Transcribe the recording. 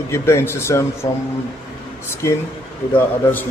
Give the incision from skin to the others.